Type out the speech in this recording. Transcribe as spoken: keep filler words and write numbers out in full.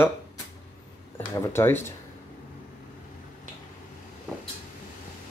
Up and have a taste.